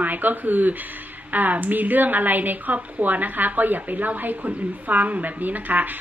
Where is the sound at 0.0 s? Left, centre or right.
Right.